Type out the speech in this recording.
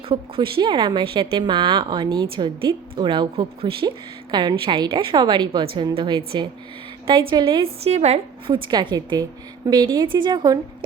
খুব খুশি, আর আমার সাথে মা, অনি, ছদ্দি ওরাও খুব খুশি, কারণ শাড়িটা সবারই পছন্দ হয়েছে। তাই চলে এসেছি এবার ফুচকা খেতে। বেরিয়েছি যখন।